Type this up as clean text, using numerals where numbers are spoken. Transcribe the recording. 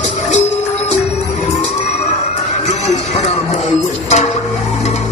I got 'em all wet.